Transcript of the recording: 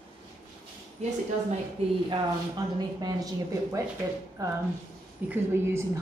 Yes, it does make the underneath bandaging a bit wet, but because we're using